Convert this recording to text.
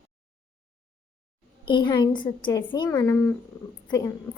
ఈ హ్యాండ్స్ వచ్చేసి మనం.